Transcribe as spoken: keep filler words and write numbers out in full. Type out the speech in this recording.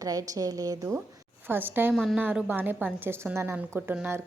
Try చేయలేదు. First time అన్నారు, బాగానే పనిచేస్తుందని అనుకుంటున్నారు.